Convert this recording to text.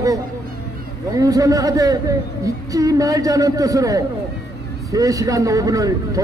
용서는 하되 잊지 말자는 뜻으로 3시간 5분을.